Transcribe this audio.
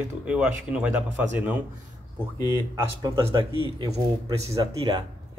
Eu acho que não vai dar para fazer não, porque as plantas daqui eu vou precisar tirar.